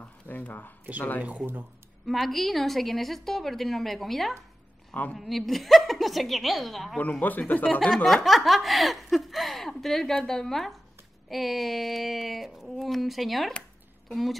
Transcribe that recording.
Venga, Que soy dale ahí. viejuno. Maki, no sé quién es esto, pero tiene nombre de comida. Ah, No sé quién es, o sea. Buen unboxing te estás haciendo, ¿eh? Tres cartas más. Un señor con mucho